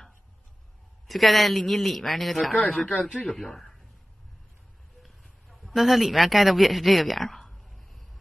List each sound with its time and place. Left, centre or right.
1.0 s speech: centre
3.1 s speech: left
3.3 s speech: centre
5.0 s a sound: centre
5.8 s speech: centre